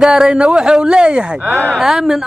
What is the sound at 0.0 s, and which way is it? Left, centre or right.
Speech, centre.